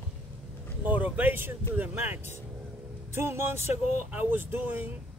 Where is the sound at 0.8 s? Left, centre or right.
Right.